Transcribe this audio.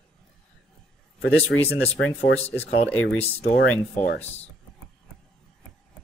For this reason, the spring force is called a restoring force.